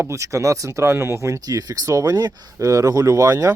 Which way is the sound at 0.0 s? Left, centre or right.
Right.